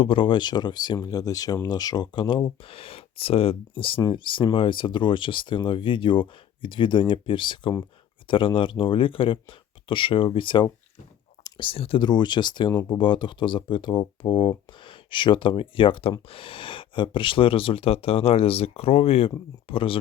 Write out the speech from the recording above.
Доброго вечора всім глядачам нашого каналу. Це знімається друга частина відео відвідання персиком ветеринарного лікаря, то що я обіцяв зняти другу частину, бо багато хто запитував, по що там, як там. Прийшли результати аналізу крові. По